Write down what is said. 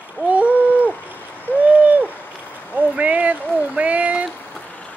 Oh! Oh! Oh man! Oh man!